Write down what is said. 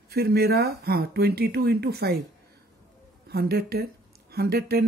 फिर मेरा हाँ 22 इंटू 5 110, 110।